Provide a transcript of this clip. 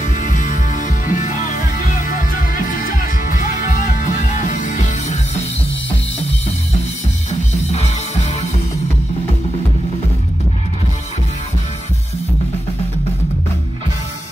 All right, give it up for our drummer, Mr. Josh Miller.